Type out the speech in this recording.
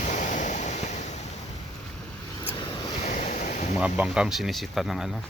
Yung mga bangkang sinisita ng ano.